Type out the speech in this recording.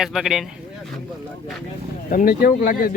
પકડીને. તમને કેવું લાગે?